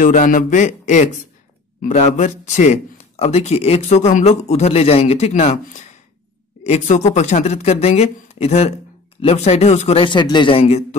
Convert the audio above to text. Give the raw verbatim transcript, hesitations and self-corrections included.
चौरानबे एक्स बराबर छः। अब देखिए एक सौ को हम लोग उधर ले जाएंगे, ठीक ना, एक सौ को पक्षांतरित कर देंगे, इधर लेफ्ट साइड है उसको राइट साइड ले जाएंगे। तो।